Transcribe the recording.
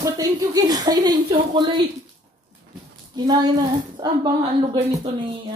But thank you, kinain na yung chocolate. Kinain na. Saan ba nga ang lugar nito ni